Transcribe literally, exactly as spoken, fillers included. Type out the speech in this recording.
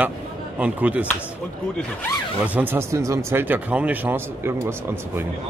Ja, und gut ist es. Und gut ist es. Aber sonst hast du in so einem Zelt ja kaum eine Chance, irgendwas anzubringen.